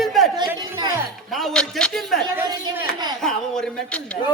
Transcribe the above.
நான் ஒரு ஜென்டில்மேன், அவன் ஒரு மென்டல் மேன்.